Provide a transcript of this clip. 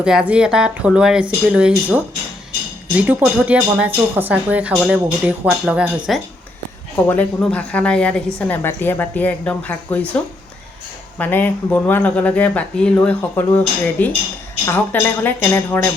আজি এটা থলুৱা ৰেচিপি লৈ আহিছোঁ। যিটো পদ্ধতিৰে বনাইছোঁ, সঁচাকৈয়ে খাবলৈ বহুতেই সোৱাদ লগা হৈছে, ক'বলৈ কোনো ভাষা নাই। এয়া দেখিছেনে, বাতিয়ে বাতিয়ে একদম ভাগ কৰিছোঁ, মানে বনোৱাৰ লগে লগে বাতি লৈ সকলো ৰেডি। আহক তেনেহ'লে কেনেধৰণে।